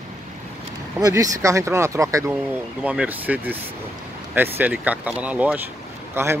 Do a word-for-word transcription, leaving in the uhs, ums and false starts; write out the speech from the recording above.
Como eu disse, esse carro entrou na troca aí de, um, de uma Mercedes S L K que estava na loja. O carro é